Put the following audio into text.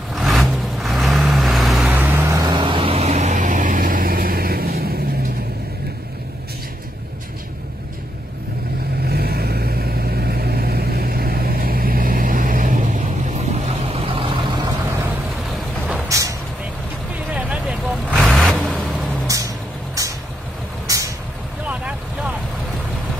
เบรกคิปปี้เนี่ยนะเบรกลม ยอดนะยอด